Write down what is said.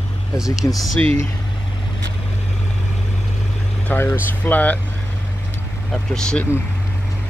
As you can see, the tire is flat after sitting.